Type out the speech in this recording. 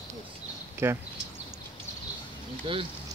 כן. אוקיי.